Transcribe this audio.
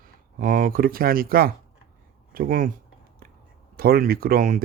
그렇게 하니까 조금 덜 미끄러운데.